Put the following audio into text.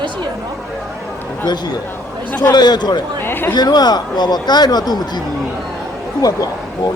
ရှိရနော် ကျွဲရှိတယ်ချောလဲရချောတယ်အရင်တော့ဟိုပါကားရင်တော့သူ့မကြည့်ဘူးအခုကသူကဘော။